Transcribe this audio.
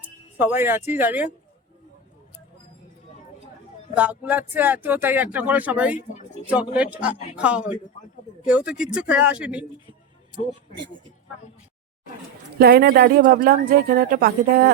সবাই আছি দাঁড়িয়ে, গা গুলাচ্ছে এত, তাই একটা করে সবাই চকলেট খাওয়া হলো। কেউ তো কিচ্ছু খেয়ে আসেনি। লাইনে দাঁড়িয়ে ভাবলাম যে এখানে একটা পাখি।